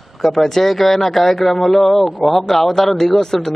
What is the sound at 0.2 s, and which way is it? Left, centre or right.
Speech, centre.